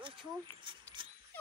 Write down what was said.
At all.